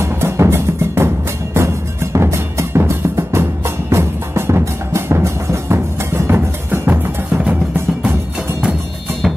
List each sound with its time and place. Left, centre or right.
0.0 s music: right
6.3 s music: right